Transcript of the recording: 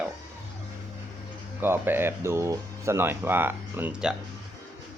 ก็ไปแอบดูซะหน่อยว่ามันจะ